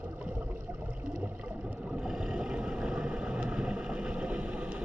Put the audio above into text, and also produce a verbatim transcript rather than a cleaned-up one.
(no speech)